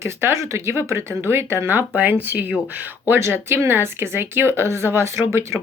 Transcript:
Стажу, тоді ви претендуєте на пенсію. Отже, ті внески, за які за вас робить